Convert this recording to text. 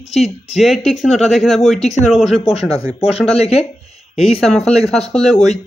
যে টিক চিহ্নটা দেখে যাবো ওই টিক চিহ্নের অবশ্যই প্রশ্নটা আছে, প্রশ্নটা লিখে এই সামাসান লিখে সার্চ করলে ওই।